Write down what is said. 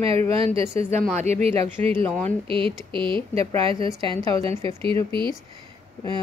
Everyone, this is the Maria B Luxury Lawn 8A. The price is 10,050 rupees.